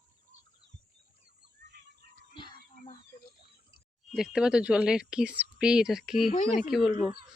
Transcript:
দেখতে পাচ্ছ জলের কি স্পিড আর কি, মানে কি বলবো।